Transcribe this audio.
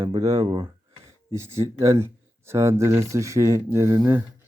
Bravo. İstiklal saldırısı şehitlerini.